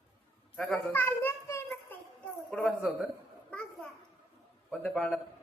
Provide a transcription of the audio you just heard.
काय करतो? कुठं बसायचं होतं? कोणत्या पाळण्यात?